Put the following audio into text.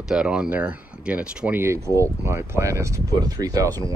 Put that on there. Again, it's 28 volt. My plan is to put a 3000